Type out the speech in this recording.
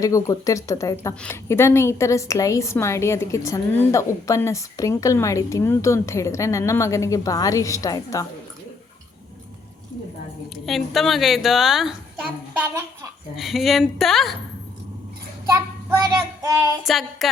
ಎಲ್ಲರಿಗೂ ಗೊತ್ತಿರ್ತದೆ ಆಯಿತಾ. ಇದನ್ನು ಈ ಥರ ಸ್ಲೈಸ್ ಮಾಡಿ ಅದಕ್ಕೆ ಚಂದ ಉಪ್ಪನ್ನು ಸ್ಪ್ರಿಂಕಲ್ ಮಾಡಿ ತಿನ್ನೋದು ಅಂತ ಹೇಳಿದರೆ ನನ್ನ ಮಗನಿಗೆ ಭಾರಿ ಇಷ್ಟ ಆಯಿತಾ. ಎಂತ ಮಗ ಇದು? ಎಂತ? ಚಕ್ಕ.